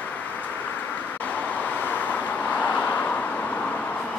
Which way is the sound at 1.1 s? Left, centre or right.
Left.